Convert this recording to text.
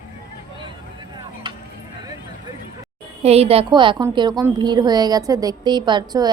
এই দেখো এখন কিরকম ভিড় হয়ে গেছে, দেখতেই পারছো।